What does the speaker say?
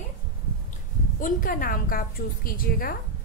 उनका नाम का आप चूज कीजिएगा।